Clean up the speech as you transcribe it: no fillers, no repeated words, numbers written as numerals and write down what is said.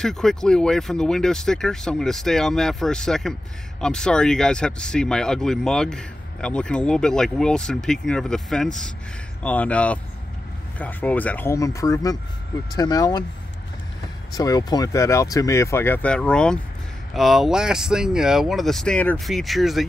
Too quickly away from the window sticker, so I'm going to stay on that for a second. I'm sorry you guys have to see my ugly mug. I'm looking a little bit like Wilson peeking over the fence on, gosh, what was that, Home Improvement with Tim Allen? Somebody will point that out to me if I got that wrong. Last thing, one of the standard features that